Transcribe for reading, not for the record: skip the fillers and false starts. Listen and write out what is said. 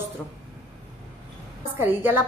Mascarilla la